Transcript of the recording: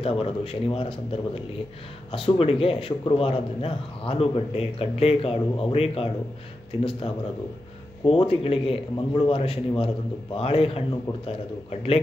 ಬರೋದು ಶನಿವಾರ ಸಂದರ್ಭದಲ್ಲಿ. ಹಸುಗಳಿಗೆ ಶುಕ್ರವಾರ ದಿನ ಆಲೂಗಡ್ಡೆ, ಕಡಲೆಕಾಳು, ಅವರೆಕಾಳು ತಿನ್ನಿಸ್ತಾ ಬರೋದು. ಕೋತಿಗಳಿಗೆ ಮಂಗಳವಾರ ಶನಿವಾರದಂದು ಬಾಳೆಹಣ್ಣು ಕೊಡ್ತಾ ಇರೋದು, ಕಡಲೆ.